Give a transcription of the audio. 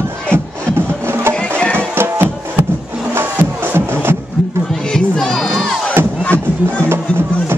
A big pickup by the Bulldogs. That gets 60 yards.